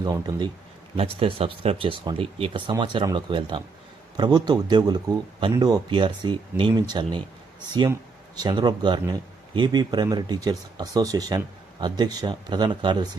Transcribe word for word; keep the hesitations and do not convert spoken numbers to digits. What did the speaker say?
ఉంటుంది. నచ్చితే సబ్స్క్రైబ్ చేసుకోండి. ఇక సమాచారంలోకి వెళ్దాం. ప్రభుత్వ ఉద్యోగులకు పన్నెండవ పీఆర్సీ నియమించాలని సీఎం చంద్రబాబు గారిని AP primary teachers association అధ్యక్ష ప్రధాన కార్యదర్శి.